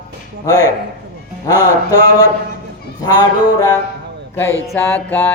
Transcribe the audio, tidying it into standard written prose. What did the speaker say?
होय. हा, तव झाडोरा कैचा काय.